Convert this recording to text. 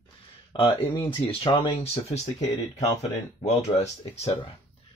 It means he is charming, sophisticated, confident, well-dressed, etc.